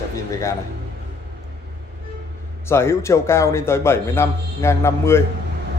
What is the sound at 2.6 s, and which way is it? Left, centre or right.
A man's voice, centre.